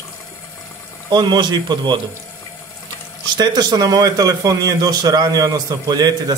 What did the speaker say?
On može i pod vodu. Šteta što nam ovaj telefon nije došao ranije, odnosno po ljeti, da.